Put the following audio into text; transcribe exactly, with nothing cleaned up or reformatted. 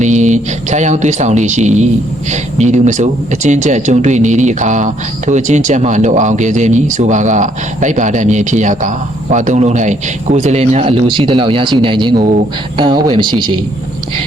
လျင်ဖြားယောင်းသွေးဆောင်လေရှိ၏။မည်သူမဆိုအကျဉ်းကျပ်ကြုံတွေ့နေသည့်အခါထိုအကျဉ်းကျပ်မှလွတ်အောင်ကယ်ဆယ်မည်ဆိုပါကလိုက်ပါတတ်မည်ဖြစ်ရကာဝါသုံးလုံး၌ကိုယ်စားလှယ်များအလိုရှိသလောက်ရရှိနိုင်ခြင်းကိုအံ့ဩဖွယ်မရှိချေ။